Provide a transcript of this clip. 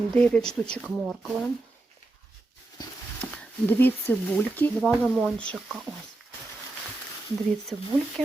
9 штучок моркви, 2 цибульки, 2 лимончика. Ось. Дві цибульки.